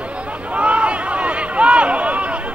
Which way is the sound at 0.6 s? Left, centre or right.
Right.